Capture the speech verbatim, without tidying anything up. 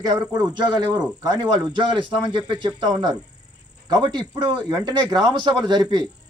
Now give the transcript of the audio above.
ఎవరికి కూడా ఉద్యోగాలు ఎవరు, కానీ వాళ్ళు ఉద్యోగాలు ఇస్తామని చెప్పి చెప్తా ఉన్నారు. కాబట్టి ఇప్పుడు వెంటనే గ్రామ సభలు జరిపి.